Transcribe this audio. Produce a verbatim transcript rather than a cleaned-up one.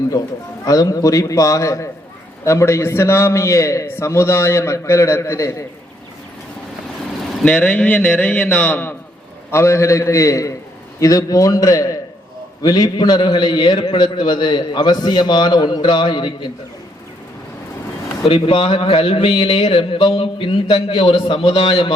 அதுவும் குறிப்பாக நம்முடைய இஸ்லாமிய சமுதாய மக்களிடத்திலே நிறைய நிறைய நாம் அவர்களுக்கு இது போன்ற விழிப்புணர்வுகளை ஏற்படுத்துவது அவசியமான ஒன்றாக இருக்கின்றது. குறிப்பாக கல்வியிலே ரொம்பவும் பின்தங்கிய ஒரு சமுதாயமாக.